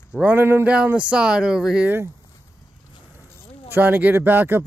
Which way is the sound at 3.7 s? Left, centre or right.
Right.